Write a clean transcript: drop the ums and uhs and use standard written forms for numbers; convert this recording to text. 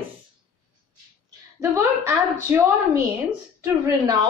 The word abjure means to renounce.